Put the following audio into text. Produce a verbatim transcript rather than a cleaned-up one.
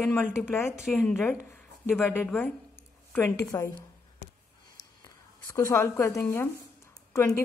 Multiply three hundred divided by twenty five. इसको solve कर देंगे हम। ट्वेंटी।